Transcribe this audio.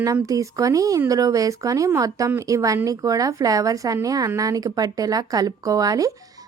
అన్నం తీసుకొని ఇందులో వేసుకొని మొత్తం ఇవన్నీ కూడా ఫ్లేవర్స్ అన్నీ అన్నానికి పట్టేలా కలుపుకోవాలి.